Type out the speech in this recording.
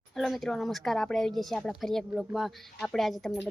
Hello મિત્રો, નમસ્કાર. આપણે આવી જઈએ છીએ આપણા ફરી એક બ્લોગમાં. આપણે આજે તમને.